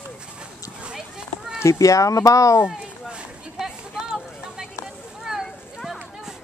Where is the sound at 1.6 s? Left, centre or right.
Left.